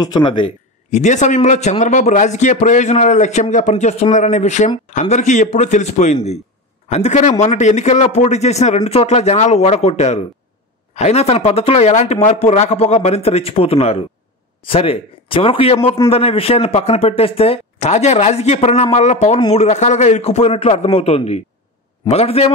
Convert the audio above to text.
చూస్తున్నదే. ఇదే సమయంలో చంద్రబాబు రాజకీయ ప్రయోజనాల లక్ష్యంగా పనిచేస్తున్నారనే విషయం అందరికీ ఎప్పుడో తెలిసిపోయింది. అందుకనే మొన్నటి ఎన్నికల్లో పోటీ చేసిన రెండు చోట్ల జనాలు ఓడకొట్టారు. అయినా తన పద్ధతిలో ఎలాంటి మార్పు రాకపోగా మరింత రెచ్చిపోతున్నారు. సరే, చివరకు ఏమవుతుందనే విషయాన్ని పక్కన పెట్టేస్తే తాజా రాజకీయ పరిణామాల్లో పవన్ మూడు రకాలుగా ఇరుక్కుపోయినట్లు అర్థమవుతోంది. మొదటిదేమో